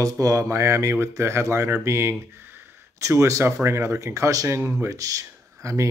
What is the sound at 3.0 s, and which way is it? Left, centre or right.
Speech, right.